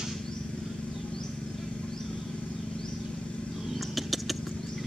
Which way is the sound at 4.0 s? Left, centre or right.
Centre.